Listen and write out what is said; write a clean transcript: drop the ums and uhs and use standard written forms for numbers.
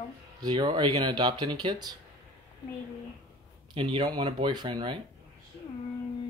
Zero. Are you going to adopt any kids? Maybe. And you don't want a boyfriend, right?